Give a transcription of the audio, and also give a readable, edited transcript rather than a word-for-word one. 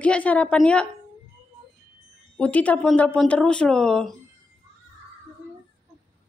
Yuk sarapan yuk. Uti telepon-telepon terus loh.